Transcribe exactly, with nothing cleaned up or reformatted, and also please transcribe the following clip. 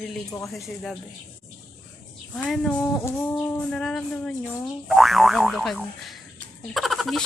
Naliligo kasi si Dab eh. Ano? Oh, nararamdaman nyo? Nararamdaman nyo. Hindi.